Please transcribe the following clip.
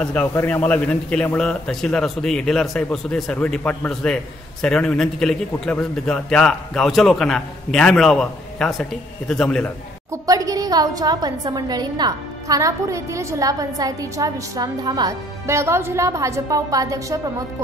आज गावकऱ्यांनी आम्हाला विनंती केल्यामुळं तहसीलदार असू दे, ADLR साहेब असू दे, सर्वे डिपार्टमेंट असू दे, सर्वांनी विनंती केली की कुठल्या त्या गावच्या लोकांना न्याय मिळावा यासाठी इथं जमलेला आहे. कुप्पटगिरी गावच्या पंचमंडळींना खानापूर येथील जिल्हा पंचायतीच्या विश्रामधामात बेळगाव जिल्हा भाजपा उपाध्यक्ष प्रमोद.